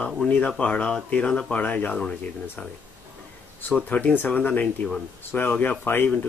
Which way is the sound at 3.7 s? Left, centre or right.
Centre.